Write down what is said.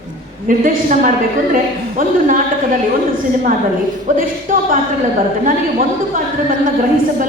ನಿರ್ದೇಶನ ಮಾಡಬೇಕು ಅಂದರೆ ಒಂದು ನಾಟಕದಲ್ಲಿ, ಒಂದು ಸಿನಿಮಾದಲ್ಲಿ ಒಂದೆಷ್ಟೋ ಪಾತ್ರಗಳು ಬರುತ್ತೆ. ನನಗೆ ಒಂದು ಪಾತ್ರವನ್ನು ಗ್ರಹಿಸಬಲ್ಲ.